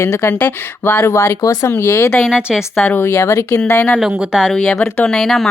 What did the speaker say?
ఎందుకంటే వారు వారి కోసం ఏదైనా చేస్తారు, ఎవరి కిందైనా లొంగుతారు, ఎవరితోనైనా.